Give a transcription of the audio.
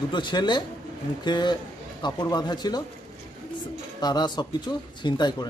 দুটো ছেলে, মুখে কাপড় বাঁধা ছিল, তারা সব কিছু ছিনতাই করে।